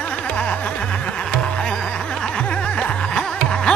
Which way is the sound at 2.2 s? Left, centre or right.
Left.